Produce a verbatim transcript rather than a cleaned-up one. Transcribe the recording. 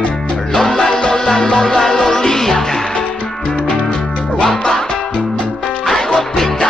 Lola, Lola, Lola, Lolita. Guapa, ay guapita.